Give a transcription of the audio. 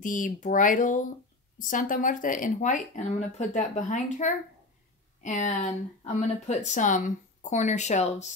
The bridal Santa Muerte in white, and I'm going to put that behind her. And I'm going to put some corner shelves.